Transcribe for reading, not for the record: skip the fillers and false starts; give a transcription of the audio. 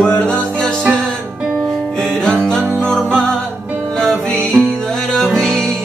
Recuerdas de ayer? Era tan normal, la vida era vida.